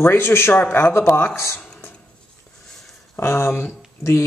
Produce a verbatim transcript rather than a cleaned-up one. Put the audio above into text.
Razor sharp out of the box. Um, the